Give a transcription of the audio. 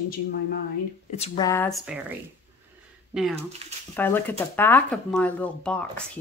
Changing my mind. It's raspberry. Now, if I look at the back of my little box